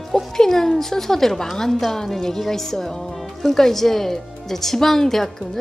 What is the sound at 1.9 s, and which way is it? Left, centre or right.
Speech, centre.